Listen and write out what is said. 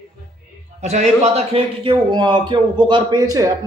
আচ্ছা, এই পাতা খেয়ে কি কেউ উপকার পেয়েছে?